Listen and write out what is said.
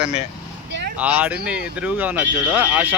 ఆడిని ఎదురుగా ఉన్నది చూడు ఆ.